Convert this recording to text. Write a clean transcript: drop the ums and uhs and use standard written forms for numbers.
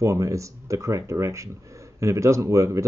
Former is the correct direction. And if it doesn't work, if it